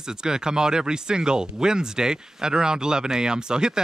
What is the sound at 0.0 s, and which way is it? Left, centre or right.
Speech, centre.